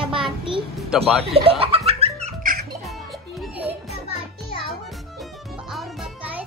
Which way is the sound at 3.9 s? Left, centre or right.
Centre.